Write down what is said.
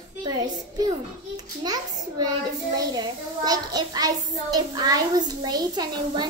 Spoon. Next word is later. Like if I was late and I went